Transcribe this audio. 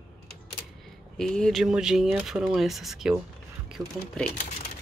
E de mudinha foram essas que eu comprei.